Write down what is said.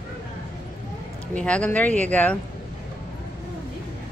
Can you hug him? There you go.